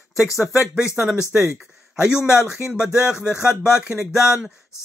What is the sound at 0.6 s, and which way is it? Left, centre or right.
Speech, centre.